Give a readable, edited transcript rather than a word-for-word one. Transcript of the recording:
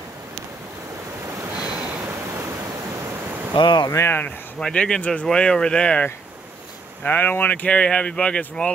Oh man, my diggings is way over there. I don't want to carry heavy buckets from all